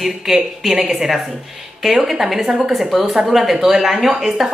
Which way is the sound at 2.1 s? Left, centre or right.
Centre.